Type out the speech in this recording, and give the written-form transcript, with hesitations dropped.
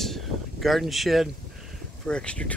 Garden shed for extra